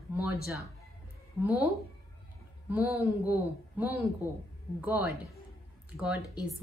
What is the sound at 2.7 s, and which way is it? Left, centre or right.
Speech, centre.